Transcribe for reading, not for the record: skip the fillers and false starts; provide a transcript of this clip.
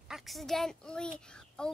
Accidentally.